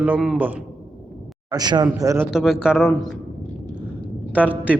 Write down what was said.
লম্বা। আশান এর অর্থ হবে কারণ। তারতিব।